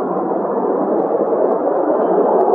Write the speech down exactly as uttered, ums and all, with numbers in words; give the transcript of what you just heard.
(no speech)